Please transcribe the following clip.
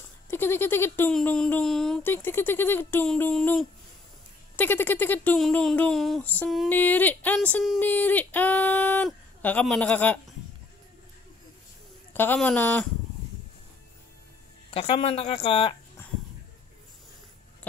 Tik tik tik dung dung dung, tik tik tik tik dung dung dung. Tik tik tik dung dung dung. Sendirian sendirian. Kakak mana kakak? Kakak mana? Kakak mana kakak?